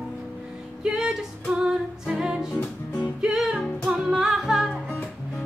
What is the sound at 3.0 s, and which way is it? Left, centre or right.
Music, centre.